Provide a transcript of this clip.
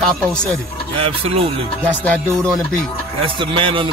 Capo City. Absolutely. That's that dude on the beat. That's the man on the